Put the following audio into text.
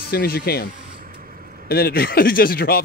As soon as you can. And then it just drops.